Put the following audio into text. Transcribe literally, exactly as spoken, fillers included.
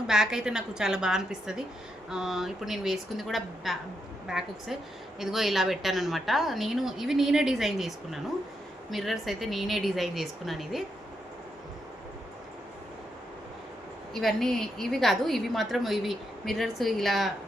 Back అయితే నాకు చాలా బాగా అనిపిస్తుంది. ఇప్పుడు నేను వేసుకుంది కూడా బ్యా బ్యాక్ ఒకసారి ఇదిగో ఇలా పెట్టాను అనమాట. నేను ఇవి నేనే డిజైన్ చేసుకున్నాను. మిర్రర్స్ అయితే నేనే డిజైన్ చేసుకున్నాను. ఇది ఇవన్నీ ఇవి కాదు, ఇవి మాత్రం ఇవి మిర్రర్స్ ఇలా.